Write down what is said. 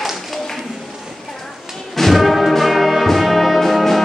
(no speech)